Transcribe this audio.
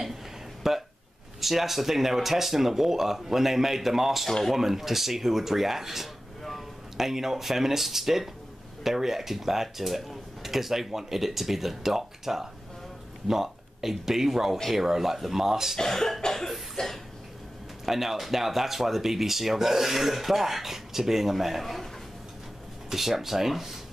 But, see, that's the thing. They were testing the water when they made the Master a woman to see who would react. And you know what feminists did? They reacted bad to it. Because they wanted it to be the Doctor, not a B-roll hero like the Master. And now that's why the BBC are rolling him back to being a man. You see what I'm saying?